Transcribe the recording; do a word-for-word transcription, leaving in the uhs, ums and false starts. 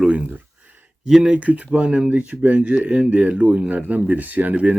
Oyundur. Yine kütüphanemdeki bence en değerli oyunlardan birisi. Yani benim.